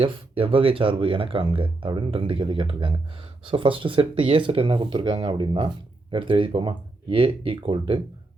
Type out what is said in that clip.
F எவ்வகை சார்பு என காண்க அப்படின்னு ரெண்டு கேள்வி கேட்டிருக்காங்க. So first set A set என்ன கொடுத்துருக்காங்க அப்படின்னா எடுத்து எழுதிப்போமா? A equal to